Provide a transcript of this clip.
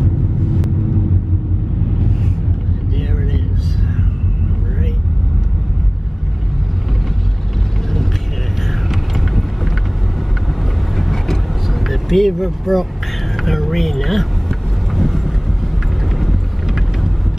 And there it is. Right. Okay. So the Beaverbrook Arena.